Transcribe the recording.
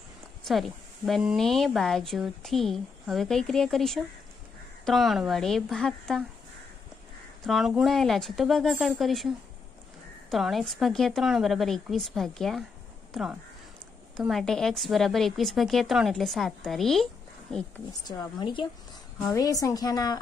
Sorry, બંને બાજુથી હવે કઈ ક્રિયા કરીશું? 3 વડે ભાગતા. 3 ગુણાયેલા છે તો ભાગાકાર કરીશું. 3 એક્સ ભાગ્યા 3 બરાબર 21 ભાગ્યા 3. તો માટે એક્સ બરાબર 21 ભાગ્યા 3 એટલે 7 તરી 21. જવાબ મળી ગયો. હવે એ સંખ્યાના.